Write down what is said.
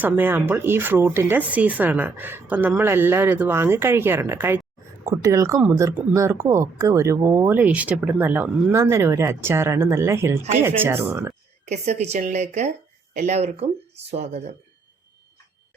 സമയമാകുമ്പോൾ ഈ ഫ്രൂട്ടിന്റെ സീസണാണ്. അപ്പം നമ്മളെല്ലാവരും ഇത് വാങ്ങി കഴിക്കാറുണ്ട്. കുട്ടികൾക്കും മുതിർന്നവർക്കും ഒക്കെ ഒരുപോലെ ഇഷ്ടപ്പെടുന്ന നല്ല ഒന്നാം തരം ഒരു അച്ചാറാണ്. നല്ല ഹെൽത്തി അച്ചാറുമാണ്. കെസ കിച്ചണിലേക്ക് എല്ലാവർക്കും സ്വാഗതം.